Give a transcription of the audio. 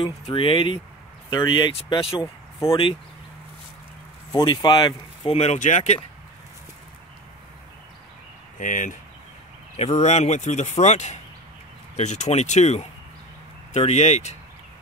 380, 38 special, 40, 45 full metal jacket. And every round went through the front. There's a 22, 38,